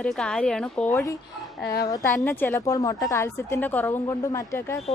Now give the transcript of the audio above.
ഒരു കാര്യമാണ്. കോഴി തന്നെ ചിലപ്പോൾ മുട്ട കാൽസ്യത്തിൻ്റെ കുറവും കൊണ്ടും മറ്റൊക്കെ.